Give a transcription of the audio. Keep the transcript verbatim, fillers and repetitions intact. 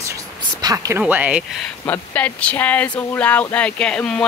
Just packing away. My bed chair's all out there getting wet.